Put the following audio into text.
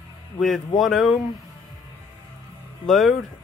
With 1 ohm load.